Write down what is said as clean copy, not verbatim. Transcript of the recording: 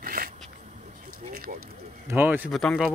Հա, էսի վտանգավոր։